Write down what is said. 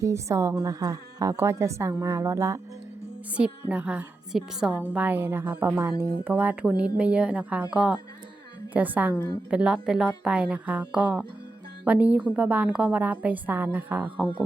ที่ซองนะคะเขาก็จะสั่งมาล็อตละ 10 นะคะ 12 ใบนะคะ ประมาณนี้ เพราะว่าทุนนิดไม่เยอะนะคะ ก็ จะสั่งเป็นล็อตเป็นล็อตไปนะคะ ก็ วันนี้คุณป้าบานก็มารับไปสารนะคะ ของกลุ่ม